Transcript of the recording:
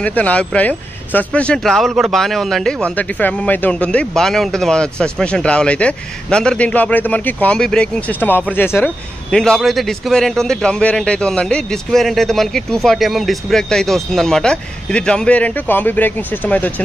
అయితే నా అభిప్రాయం. సస్పెన్షన్ ట్రావెల్ కూడా బాగానే ఉందండి. 135 mm అయితే ఉంటుంది, బాగానే ఉంటుంది సస్పెన్షన్ ట్రావెల్ అయితే. దాని తర్వాత దీంట్లో లోపల అయితే మనకి combi braking system offer చేశారు. దీంట్లో లోపల అయితే డిస్క్ వేరియంట్ ఉంది, డ్రమ్ వేరియంట్ అయితే ఉందండి. డిస్క్ వేరియంట్ అయితే మనకి 240 mm డిస్క్ బ్రేక్ అయితే వస్తుందన్నమాట. ఇది drum variant, combi braking system అయితే వచ్చింది.